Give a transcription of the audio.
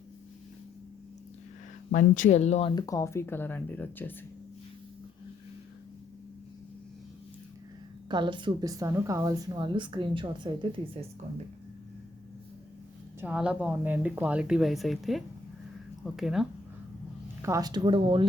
మంచి yellow and coffee colour అండి ఇది వచ్చేసి. కలర్స్ చూపిస్తాను, కావాల్సిన వాళ్ళు స్క్రీన్ షాట్స్ అయితే తీసేసుకోండి. చాలా బాగున్నాయండి క్వాలిటీ వైజ్ అయితే. ఓకేనా? కాస్ట్ కూడా ఓన్లీ.